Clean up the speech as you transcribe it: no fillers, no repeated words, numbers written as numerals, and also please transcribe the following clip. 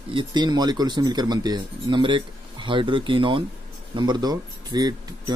ये तीन मॉलिक्यूल से मिलकर बनती है। Number 1 hydroquinone, number 2